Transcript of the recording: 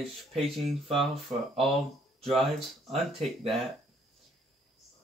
Paging file for all drives, untick that.